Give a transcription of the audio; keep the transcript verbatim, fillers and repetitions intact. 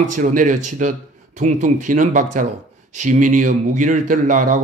망치로 내려치듯 퉁퉁 튀는 박자로 시민이여 무기를 들라라고.